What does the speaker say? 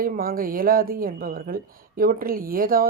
வாங்க இயலாது என்பவர்கள் இவற்றில் ஏதாவது.